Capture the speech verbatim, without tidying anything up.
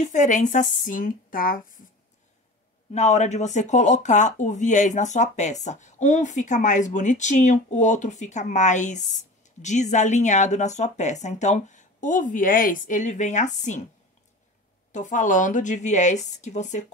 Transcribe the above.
Diferença sim, tá? Na hora de você colocar o viés na sua peça. Um fica mais bonitinho, o outro fica mais desalinhado na sua peça. Então, o viés, ele vem assim. Tô falando de viés que você